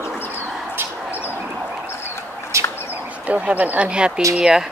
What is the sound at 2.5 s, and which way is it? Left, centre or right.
Bird, right.